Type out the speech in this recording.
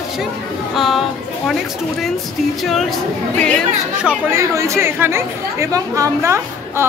অনেক students, teachers, parents সকলেই রয়েছে এখানে এবং আমরা।